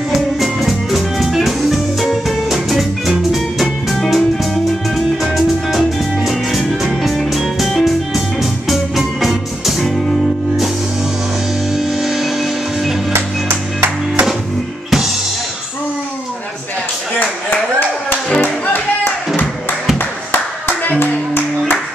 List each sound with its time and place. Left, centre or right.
0.4 s music: centre
11.7 s music: centre
20.2 s clapping: left